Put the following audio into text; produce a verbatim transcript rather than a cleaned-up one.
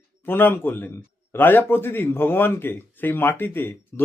প্রণাম করলেন। রাজা প্রতিদিন ভগবানকে সেই মাটিতে।